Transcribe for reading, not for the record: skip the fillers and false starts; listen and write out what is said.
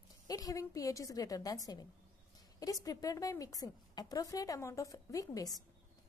It having pH is greater than 7. It is prepared by mixing appropriate amount of weak base.